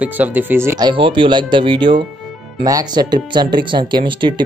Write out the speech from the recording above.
Topics of the physics. I hope you like the video. Maths tips and tricks and chemistry tips.